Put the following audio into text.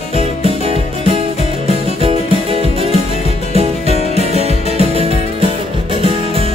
(no speech)